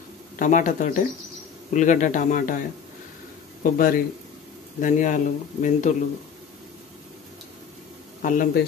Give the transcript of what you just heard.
టమాటాతోటి ఉల్లిగడ్డ, టమాటా, కొబ్బరి, ధనియాలు, మెంతులు, అల్లం పేస్ట్.